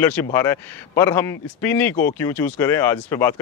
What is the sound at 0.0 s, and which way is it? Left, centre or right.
Speech, centre.